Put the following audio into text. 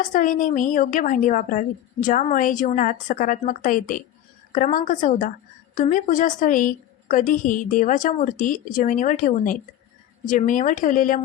स्थळी नेहमी योग्य भांडी वापरावीत, ज्यामुळे जीवनात सकारात्मकता येते. क्रमांक 14, तुम्ही पूजास्थळी कधीही देवाच्या मूर्ती जमिनीवर ठेवू नयेत. जमिनीवर ठेवलेल्या.